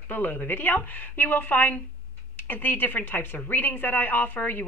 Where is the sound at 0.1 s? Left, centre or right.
Left.